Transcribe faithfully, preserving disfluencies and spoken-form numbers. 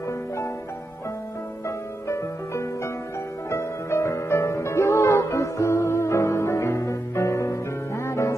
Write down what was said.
ようこそ。